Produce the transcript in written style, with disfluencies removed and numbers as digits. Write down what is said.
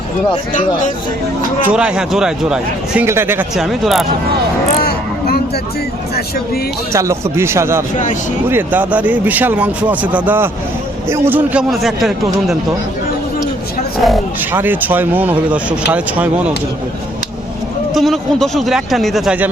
জোড়ায়, হ্যাঁ জোড়ায় জোড়ায়, সিঙ্গেলটাই দেখাচ্ছি আমি, জোড়া আসুন। দাম যাচ্ছে 420। 4,20,000। ওরে দাদা রে, বিশাল মাংস আছে দাদা। এই ওজন কেমন আছে? একটা একটু ওজন দেন তো। ওজন 6.5। 6.5 মন হবে দর্শক, 6.5 মন ওজন হবে। তো মনে কোন দর্শক যদি একটা নিতে চায় যে আমি।